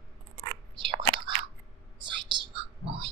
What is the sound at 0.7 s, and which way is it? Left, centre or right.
Biting, right.